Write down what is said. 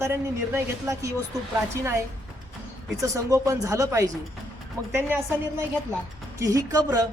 अधिकाऱ्यांनी निर्णय घेतला की ही वस्तू प्राचीन आहे, हिचं संगोपन झालं पाहिजे. मग त्यांनी असा निर्णय घेतला की ही कब्र.